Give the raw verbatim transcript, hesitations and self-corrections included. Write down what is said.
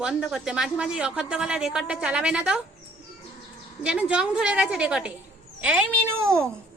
বন্ধ করতে। মাঝে মাঝে এই অখাদ্য গলার রেকর্ডটা চালাবে না তো, যেন জং ধরে গেছে রেকর্ডে। এই মিনু।